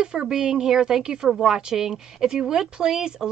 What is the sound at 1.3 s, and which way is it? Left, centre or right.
Speech, centre.